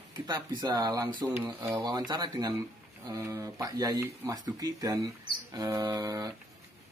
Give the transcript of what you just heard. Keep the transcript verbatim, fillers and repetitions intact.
Kita bisa langsung uh, wawancara dengan uh, Pak Yai Mas Duki dan uh,